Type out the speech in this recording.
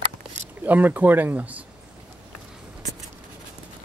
I'm recording this.